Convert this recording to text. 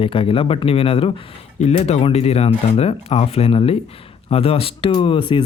ಬೇಕಾಗಿಲ್ಲ. ಬಟ್ ನೀವೇನಾದರೂ ಇಲ್ಲೇ ತೊಗೊಂಡಿದ್ದೀರಾ ಅಂತಂದರೆ ಆಫ್ಲೈನಲ್ಲಿ ಅದು ಅಷ್ಟು.